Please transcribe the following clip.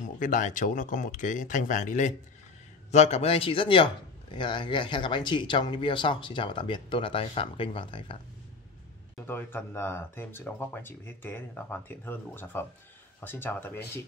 Mỗi cái đài chấu nó có một cái thanh vàng đi lên. Rồi, cảm ơn anh chị rất nhiều. Hẹn gặp anh chị trong những video sau. Xin chào và tạm biệt. Tôi là Tài Phạm, kênh Vàng Tài Phạm. Chúng tôi cần thêm sự đóng góp của anh chị về thiết kế để chúng ta hoàn thiện hơn bộ sản phẩm. Và xin chào và tạm biệt anh chị.